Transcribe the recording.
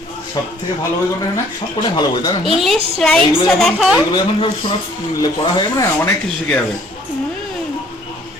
সব থেকে ভালো বই কোনটা না? সব কটাই ভালো বই, তাই না? ইংলিশ রাইমসটা দেখাও। এইগুলো যখন সব শোনা পড়া হয়ে যাবে না, অনেক কিছু শিখে যাবে।